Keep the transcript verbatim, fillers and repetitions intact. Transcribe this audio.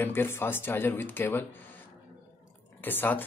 Ampere fast charger with cable के साथ।